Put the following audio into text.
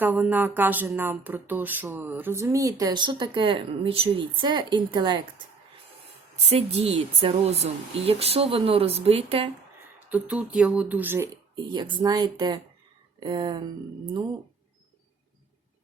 Вона каже нам про те, що, розумієте, що таке мечові? Це інтелект, це дії, це розум. І якщо воно розбите, то тут його дуже, як знаєте, ну,